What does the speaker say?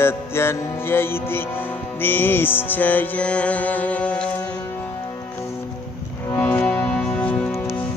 इति निश्चय।